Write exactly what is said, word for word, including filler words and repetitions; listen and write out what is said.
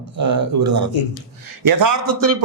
ഇവർ നടത്തിയത്. യഥാർത്ഥത്തിൽ.